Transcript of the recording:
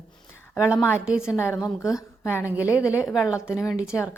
വെള്ളം മാറ്റി വെച്ചിട്ടുണ്ടായിരുന്നു. നമുക്ക് വേണമെങ്കിൽ ഇതിൽ വെള്ളത്തിന് വേണ്ടി ചേർക്കാം.